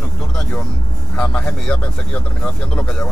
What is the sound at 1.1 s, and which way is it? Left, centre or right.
Speech, centre.